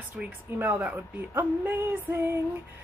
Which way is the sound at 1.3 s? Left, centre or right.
Right.